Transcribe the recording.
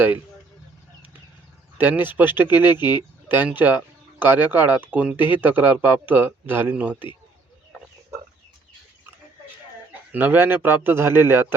जाईल. त्यांनी स्पष्ट केले की त्यांच्या कार्यकाळात कोणतीही तक्रार प्राप्त झाली नव्हती. नव्याने प्राप्त झालेल्या.